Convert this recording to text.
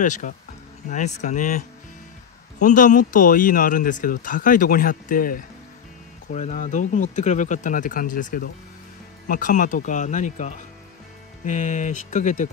らいしかないですかね。本当はもっといいのあるんですけど、高いとこにあって、これな、道具持ってくればよかったなって感じですけど、まあ、鎌とか何か、引っ掛けて。